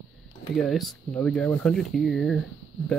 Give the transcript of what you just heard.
Hey guys, another guy 100 here.